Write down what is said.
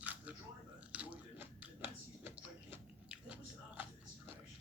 The driver, Royden, admits he's been drinking. That was after his crash.